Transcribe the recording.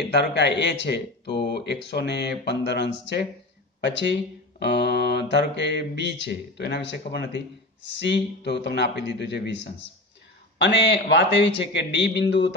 ધારો કે આ એ છે તો 115 અંશ છે. પછી ધારો કે બી છે તો એના વિશે ખબર નથી. સી તો તમને આપી દીધું છે 20 અંશ. અને વાત એવી છે કે ડી બિંદુ.